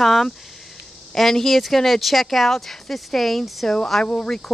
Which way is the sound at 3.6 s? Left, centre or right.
Centre.